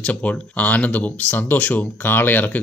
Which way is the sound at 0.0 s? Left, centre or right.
Left.